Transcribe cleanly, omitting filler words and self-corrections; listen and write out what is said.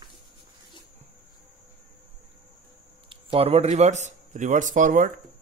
Forward reverse, reverse forward.